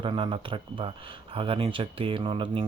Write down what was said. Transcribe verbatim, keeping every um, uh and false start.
ನನ್ನ ಹತ್ರಕ್ಕೆ ಬಾ, ಆಗ ನಿನ್ನ ಶಕ್ತಿ ಏನು ಅನ್ನೋದು ನಿಂಗೆ.